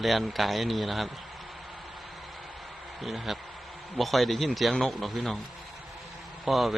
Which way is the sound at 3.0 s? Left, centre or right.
Centre.